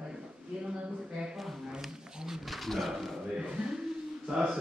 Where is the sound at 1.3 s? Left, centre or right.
Centre.